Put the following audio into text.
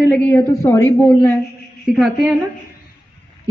लगी है तो सॉरी बोलना है, सिखाते हैं ना।